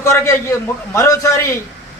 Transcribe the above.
కొరకే మరోసారి.